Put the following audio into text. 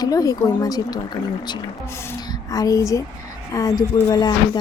সেই কই মাছের তরকারি হচ্ছিলো। আর এই যে দুপুরবেলা আমি।